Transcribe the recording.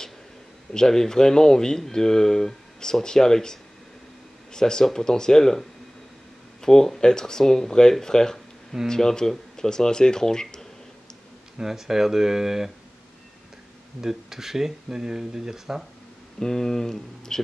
J'avais vraiment envie de sortir avec sa sœur potentielle pour être son vrai frère. Tu vois un peu, de façon assez étrange. Ouais, ça a l'air de te toucher, de dire ça. Je sais.